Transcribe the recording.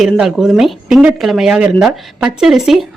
இருந்தால் கோதுமை, திங்கட்கிழமையாக இருந்தால் பச்சரிசி.